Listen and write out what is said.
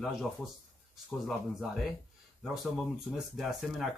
Vilajul a fost scos la vânzare. Vreau să vă mulțumesc de asemenea.